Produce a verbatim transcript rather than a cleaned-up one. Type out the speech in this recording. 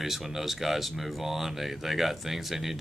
When those guys move on, they, they got things they need.